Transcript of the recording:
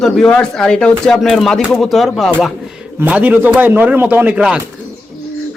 Viewers, আর এটা হচ্ছে আপনার মাদি কবুতর। বাবা, মাদিরও তো ভাই নরের মতো অনেক রাগ।